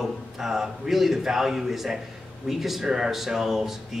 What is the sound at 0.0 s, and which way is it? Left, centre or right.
A woman's voice, centre.